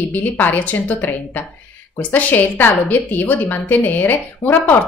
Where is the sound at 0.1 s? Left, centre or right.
Left.